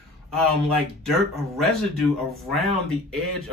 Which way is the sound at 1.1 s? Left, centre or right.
Centre.